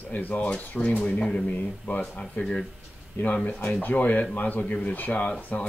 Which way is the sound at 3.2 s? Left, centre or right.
Left.